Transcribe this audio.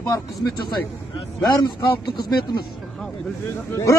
Барып қызмет жасайық. Бәріміз халықтың қызметіміз.